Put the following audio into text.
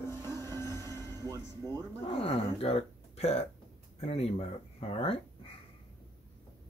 Once more, my Ah, got a pet and an emote. All right.